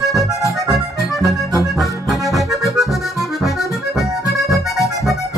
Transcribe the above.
(no speech)